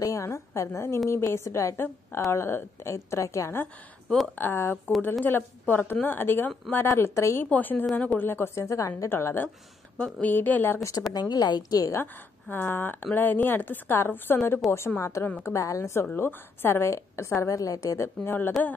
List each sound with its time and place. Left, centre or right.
0.0 s a woman's voice: left
4.4 s speech: left
6.9 s a woman's voice: left
7.4 s a woman's voice: left
8.6 s a woman's voice: left
9.1 s speech: left
9.9 s a woman's voice: centre
10.2 s a woman's voice: left
10.8 s speech: left
11.1 s a woman's voice: left
12.0 s speech: left
15.0 s a woman's voice: left
16.1 s a woman's voice: left
18.6 s a woman's voice: left